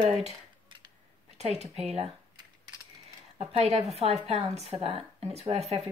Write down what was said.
Potato peeler. I paid over £5 for that and it's worth every